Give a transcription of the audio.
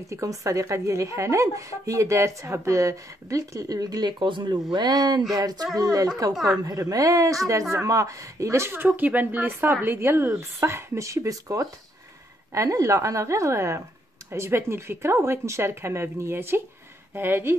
قلت لكم الصديقة ديالي حنان هي دارتها بالجليكوز ملون، دارت بالكاوكاو مهرماش، دارت زعما الا شفتو كيبان بلي صابلي ديال بصح ماشي بسكوت. أنا لا، أنا غير عجبتني الفكرة وبغيت نشاركها مع بنياتي. هذه.